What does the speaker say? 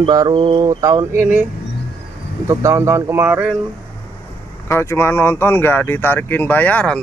Baru tahun ini. Untuk tahun-tahun kemarin kalau cuma nonton nggak ditarikin bayaran.